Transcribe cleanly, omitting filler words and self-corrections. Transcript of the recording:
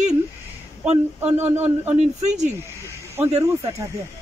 On infringing on the rules that are there.